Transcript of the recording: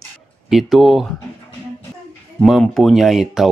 itu mempunyai.